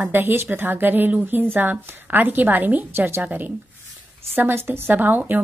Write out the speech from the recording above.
दहेज प्रथा, घरेलू हिंसा आदि के बारे में चर्चा करें। समस्त सभाओं एवं